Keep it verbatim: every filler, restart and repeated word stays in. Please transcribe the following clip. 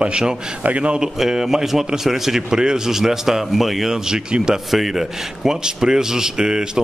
Paixão. Aguinaldo, é, mais uma transferência de presos nesta manhã de quinta-feira. Quantos presos eh, estão